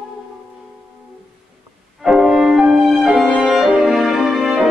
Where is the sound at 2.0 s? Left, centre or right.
Centre.